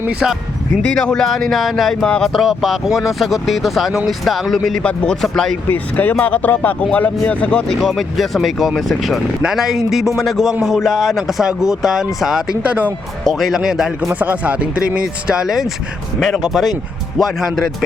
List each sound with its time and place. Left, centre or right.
0.1 s speech: centre
0.9 s speech: centre
5.6 s a man's voice: left
7.8 s speech: centre
12.6 s speech: centre
13.2 s speech: centre
14.1 s speech: centre